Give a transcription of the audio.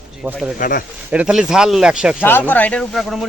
বস্তা এটা তাহলে ঝাল 100 100 ঝাল করা, এটার উপরে কোনো।